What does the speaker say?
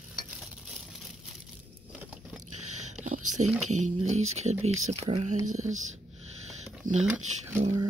I was thinking these could be surprises. Not sure.